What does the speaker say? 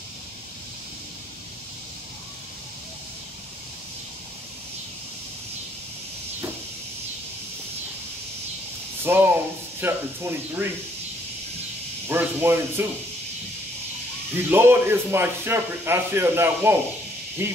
Psalms chapter 23, verse 1 and 2. The Lord is my shepherd, I shall not want. He